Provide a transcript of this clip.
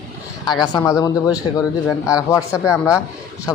আগাছা মাঝে মধ্যে পরিষ্কার করে দিবেন। আর হোয়াটসঅ্যাপে আমরা সব।